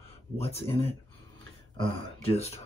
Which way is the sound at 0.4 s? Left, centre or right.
Left.